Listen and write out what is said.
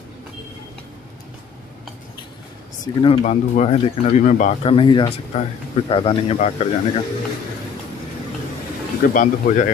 Signal बंद हुआ है, लेकिन अभी मैं भाग कर नहीं जा सकता है, कोई फ़ायदा नहीं है भाग कर जाने का, क्योंकि बंद हो जाएगा।